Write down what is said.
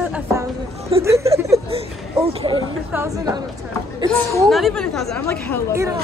1,000. Okay. 1,000 out of 10. It's so not even 1,000. I'm like hella.